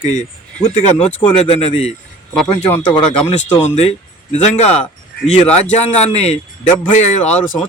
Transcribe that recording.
పూర్తిగా నోచుకోలేదనేది ప్రపంచం అంతా కూడా గమనిస్తూ ఉంది. నిజంగా ఈ రాజ్యాంగాన్ని 76 సంవత్సరాలు.